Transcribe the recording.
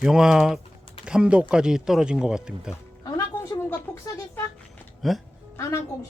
영하 3도까지 떨어진 것 같습니다. 강낭콩 심은 거 폭삭했어? 예? 강낭콩.